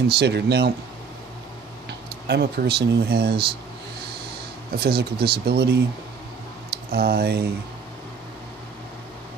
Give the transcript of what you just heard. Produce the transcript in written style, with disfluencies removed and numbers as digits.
Considered. Now, I'm a person who has a physical disability. I